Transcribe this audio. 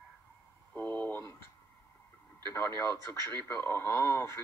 Und dann habe ich halt so geschrieben, aha, für